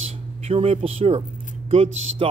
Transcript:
Pure maple syrup. Good stuff.